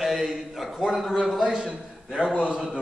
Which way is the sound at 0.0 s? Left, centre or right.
Centre.